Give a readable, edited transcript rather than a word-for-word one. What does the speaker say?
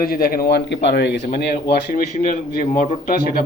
যে দেখেন 1K পার হয়ে গেছে, মানে ওয়াশিং মেশিনের যে মোটরটা সেটা।